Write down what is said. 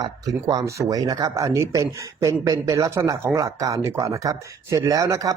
ถึงความสวยนะครับ อันนี้เป็นลักษณะของหลักการดีกว่านะครับ เสร็จแล้วนะครับ